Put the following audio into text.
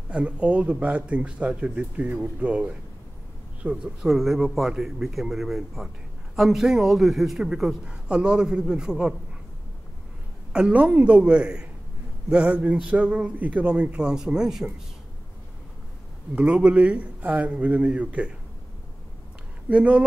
And all the bad things Thatcher did to you would go away. So the Labour Party became a Remain Party. I'm saying all this history because a lot of it has been forgotten. Along the way, there has been several economic transformations, globally and within the UK. We are no